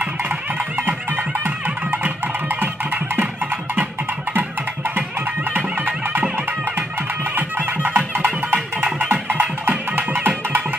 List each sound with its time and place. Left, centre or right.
0.0 s music: right
4.3 s music: right
7.3 s music: right